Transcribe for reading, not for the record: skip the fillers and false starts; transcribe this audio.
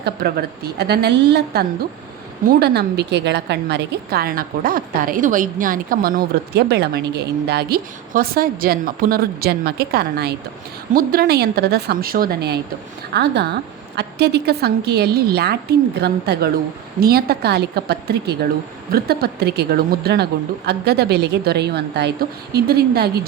ಪ್ರವೃತ್ತಿ ಅದನ್ನೆಲ್ಲ ತಂದು ಮೂಢನಂಬಿಕೆಗಳ ಕಣ್ಮರೆಗೆ ಕಾರಣ ಕೂಡ ಆಗ್ತಾರೆ. ಇದು ವೈಜ್ಞಾನಿಕ ಮನೋವೃತ್ತಿಯ ಬೆಳವಣಿಗೆಯಿಂದಾಗಿ ಹೊಸ ಜನ್ಮ, ಪುನರುಜ್ಜನ್ಮಕ್ಕೆ ಕಾರಣ ಆಯಿತು. ಮುದ್ರಣ ಯಂತ್ರದ ಸಂಶೋಧನೆ ಆಯಿತು. ಆಗ ಅತ್ಯಧಿಕ ಸಂಖ್ಯೆಯಲ್ಲಿ ಲ್ಯಾಟಿನ್ ಗ್ರಂಥಗಳು, ನಿಯತಕಾಲಿಕ ಪತ್ರಿಕೆಗಳು, ವೃತ್ತಪತ್ರಿಕೆಗಳು ಮುದ್ರಣಗೊಂಡು ಅಗ್ಗದ ಬೆಲೆಗೆ ದೊರೆಯುವಂತಾಯಿತು. ಇದರಿಂದಾಗಿ.